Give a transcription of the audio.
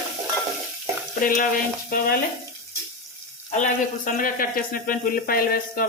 ఇప్పుడు ఇలా వేయించుకోవాలి. అలాగే ఇప్పుడు సన్నగా కట్ చేసినటువంటి ఉల్లిపాయలు వేసుకోవాలి.